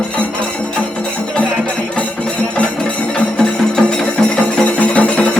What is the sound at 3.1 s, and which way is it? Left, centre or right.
Music, centre.